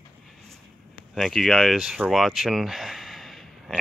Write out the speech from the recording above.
Thank you guys for watching.